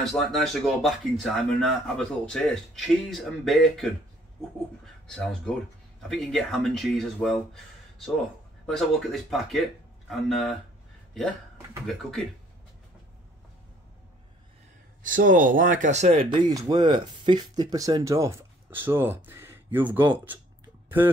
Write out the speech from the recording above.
It's like nice to go back in time and have a little taste. Cheese and bacon. Ooh, sounds good. I think you can get ham and cheese as well. So let's have a look at this packet and yeah, we'll get cooking. So, like I said, these were 50% off. So you've got per